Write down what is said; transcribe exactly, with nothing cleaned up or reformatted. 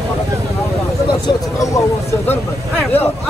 دابا شوف هو هو.